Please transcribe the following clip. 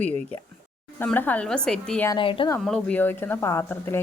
ഉപയോഗിക്കാം. നമ്മുടെ ഹൽവ സെറ്റ് ചെയ്യാനായിട്ട് നമ്മൾ ഉപയോഗിക്കുന്ന പാത്രത്തിലേക്ക്.